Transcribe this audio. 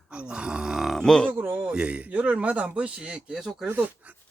아, 뭐 주기적으로 예. 열흘마다 한 번씩 계속 그래도.